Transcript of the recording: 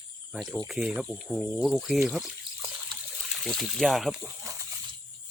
น่าจะโอเคครับ โอ้โห โอเคครับ โอ้ติดหญ้าครับ